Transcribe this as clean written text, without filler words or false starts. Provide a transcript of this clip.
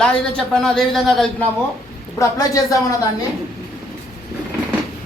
ఎలా అయితే చెప్పానో అదే విధంగా కలిపినాము. ఇప్పుడు అప్లై చేద్దామన్న దాన్ని.